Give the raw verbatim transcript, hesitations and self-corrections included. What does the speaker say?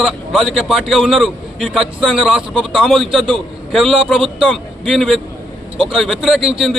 రాజకీయ పార్టీగా ఉన్నారు. ఇది ఖచ్చితంగా రాష్ట్ర ప్రభుత్వం ఆమోదించద్దు. కేరళ ప్రభుత్వం దీన్ని ఒక వ్యతిరేకించింది.